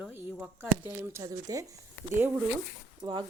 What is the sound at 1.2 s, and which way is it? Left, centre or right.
Speech, right.